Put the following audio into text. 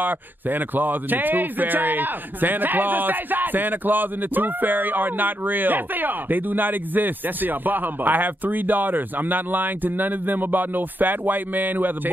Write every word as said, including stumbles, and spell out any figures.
Santa Claus and the Tooth Fairy. Santa Claus, Santa Claus and the Tooth Fairy are not real. Yes, they are. They do not exist. Yes, they are. Bah humbug. I have three daughters. I'm not lying to none of them about no fat white man who has a